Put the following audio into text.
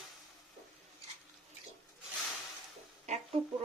একটু।